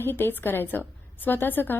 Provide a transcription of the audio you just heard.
तेच करायचं. स्वतःचं काम.